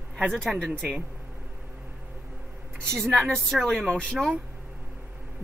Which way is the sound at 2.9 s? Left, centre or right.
Centre.